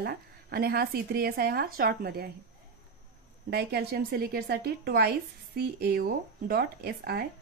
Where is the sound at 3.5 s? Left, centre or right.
Right.